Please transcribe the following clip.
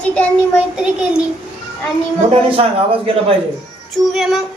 त्यांनी मैत्री केली आणि मग मोठ्याने सांग, आवाज गेला पाहिजे. चुवे मग.